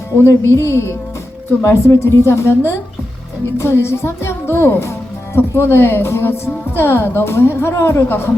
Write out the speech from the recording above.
오늘 미리 좀 말씀을 드리자면은 2023년도 덕분에 제가 진짜 너무 하루하루가